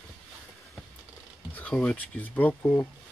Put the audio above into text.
Schoweczki z boku.